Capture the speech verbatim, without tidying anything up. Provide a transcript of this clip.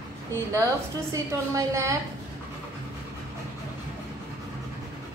He loves to sit on my lap.